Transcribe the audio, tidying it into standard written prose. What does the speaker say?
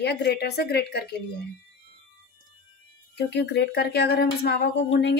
Greater से great करके लिया है, क्योंकि ग्रेट करके अगर हम इस मावा को भूनेंगे।